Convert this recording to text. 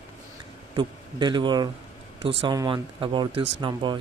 To deliver to someone about this number,